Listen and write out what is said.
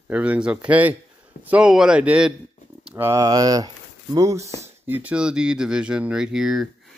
Everything's okay. So what I did, Moose Utility Division right here.